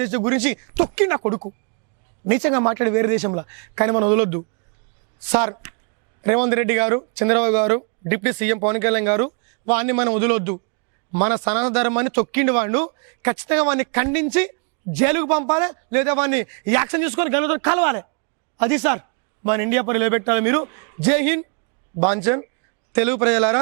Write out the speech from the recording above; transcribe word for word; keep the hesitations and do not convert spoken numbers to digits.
దేశం గురించి తొక్కి నా కొడుకు నీచంగా మాట్లాడి వేరే దేశంలో. కానీ మనం వదలొద్దు సార్. రేవంత్ రెడ్డి గారు, చంద్రబాబు గారు, డిప్యూటీ సీఎం పవన్ కళ్యాణ్ గారు, వాడిని మనం వదలొద్దు. మన సనాతన ధర్మాన్ని తొక్కిండి వాడు, ఖచ్చితంగా వాడిని ఖండించి జైలుకు పంపాలి, లేదా వాడిని యాక్షన్ తీసుకొని గనులతో కలవాలి. అది సార్ మన ఇండియా పరి నిలబెట్టాలి మీరు. జై హింద్, బాంచన్ తెలుగు ప్రజలారా.